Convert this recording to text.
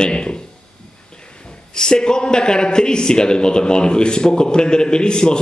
Seconda caratteristica del moto armonico che si può comprendere benissimo.